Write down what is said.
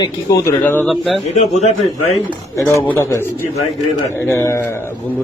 কি কবুতর এটা দাদা আপনার? এটা বুদাপেস্ট ভাই। এটাও বুদাপেস্ট। জি ভাই, গ্রেভার। এটা বন্ধু।